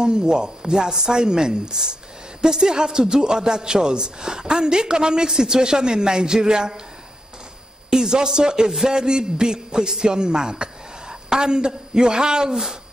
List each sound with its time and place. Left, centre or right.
0.0 s a man's voice: right
7.9 s a man's voice: right